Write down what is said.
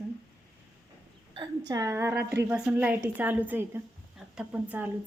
आमच्या रात्रीपासून लाईटी चालूच आहे इथं, आत्ता पण चालूच.